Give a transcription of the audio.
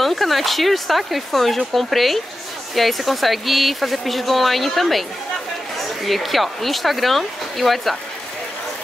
Banca na Tears, tá? Que foi onde eu comprei. E aí você consegue fazer pedido online também. E aqui, ó, Instagram e WhatsApp.